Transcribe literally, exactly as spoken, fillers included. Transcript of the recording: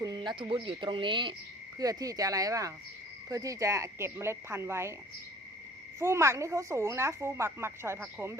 คุณณัฐวุฒิอยู่ตรงนี้เพื่อที่จะอะไรเปล่าเพื่อที่จะเก็บเมล็ดพันธุ์ไว้ ฟูหมักนี่เขาสูงนะ ฟูหมักหมักฉ่อยผักขม